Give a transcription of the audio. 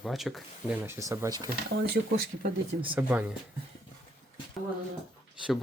Собачок. Де наші собачки? А вон еще кошки под этим. Собані. Вон она. Що.